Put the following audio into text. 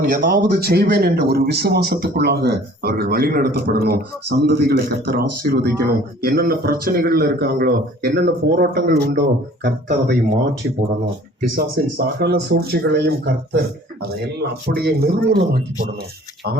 ஏதாவது செய்வேன் என்ற ஒரு விசுவாசத்துக்குள்ளாக அவர்கள் வழி நடத்தப்படணும். சந்ததிகளை கர்த்தர் ஆசீர்வதிக்கணும். என்னென்ன பிரச்சனைகள்ல இருக்காங்களோ, என்னென்ன போராட்டங்கள் உண்டோ, கர்த்தர் அதை மாற்றி போடணும். பிசாசின் சகல சூழ்ச்சிகளையும் கர்த்தர் அதையெல்லாம் அப்படியே நிர்மூலமாக்கி போடணும்.